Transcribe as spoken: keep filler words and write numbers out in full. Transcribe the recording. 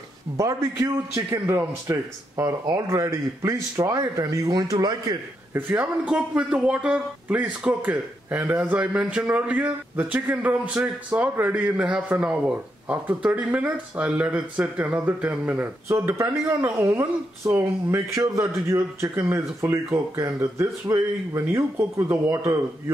Barbecue chicken drumsticks are all ready. Please try it and you're going to like it. If you haven't cooked with the water, please cook it. And as I mentioned earlier, the chicken drumsticks are ready in half an hour. After thirty minutes, I let it sit another ten minutes. So depending on the oven, so make sure that your chicken is fully cooked. And this way, when you cook with the water, you